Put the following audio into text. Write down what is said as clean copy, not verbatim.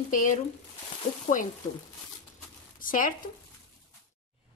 Tempero, o coentro, certo?